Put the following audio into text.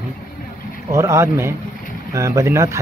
और आज मैं बद्रीनाथ।